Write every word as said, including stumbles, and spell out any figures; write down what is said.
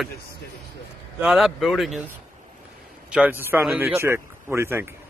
No, that building is. James has found a new got chick. What do you think?